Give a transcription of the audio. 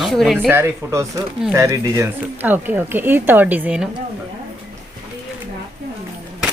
Sure అండి. Sari photos, sari designs. Okay, ఇది third design.